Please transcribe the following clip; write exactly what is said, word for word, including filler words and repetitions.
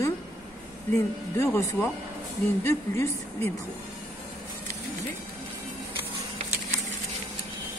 Lin deux reçoit lin deux plus lin trois.